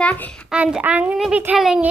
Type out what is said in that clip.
And I'm going to be telling you.